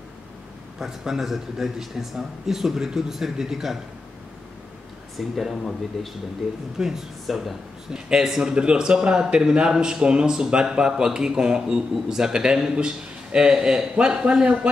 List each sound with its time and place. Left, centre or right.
0.7 s speech: centre
5.1 s speech: centre
6.8 s speech: centre